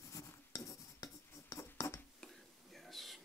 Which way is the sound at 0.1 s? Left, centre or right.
Left.